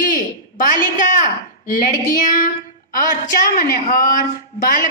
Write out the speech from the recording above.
बालिका लड़कियां और चा मने और बालक।